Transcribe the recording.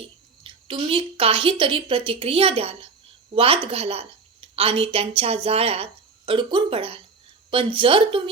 तुम्ही काहीतरी प्रतिक्रिया द्याल, वाद घालाल आणि त्यांच्या जाळ्यात अडकून पडाल. पण जर तुम्ही